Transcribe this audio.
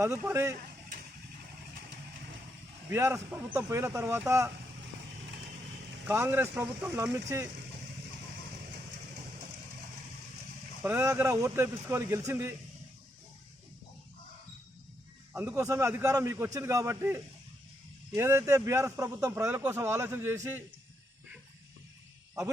తదుపరి బీఆర్ఎస్ ప్రభుత్వం పోయిన తర్వాత కాంగ్రెస్ ప్రభుత్వం నమ్మించి ప్రజల దగ్గర ఓట్లు వేయించుకొని గెలిచింది. అందుకోసమే అధికారం మీకు వచ్చింది కాబట్టి ఏదైతే బీఆర్ఎస్ ప్రభుత్వం ప్రజల కోసం ఆలోచన చేసి.